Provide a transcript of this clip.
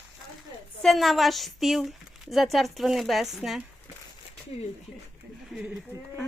Це на ваш стіл за царство небесне.